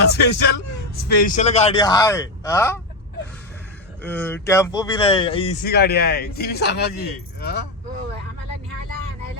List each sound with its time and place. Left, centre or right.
0.1 s speech: left; by 2.8 s centre
4.0 s speech: centre
5.6 s speech: left